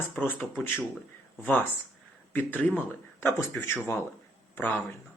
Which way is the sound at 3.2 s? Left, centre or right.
Left.